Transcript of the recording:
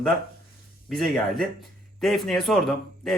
Da bize geldi. Defne'ye sordum.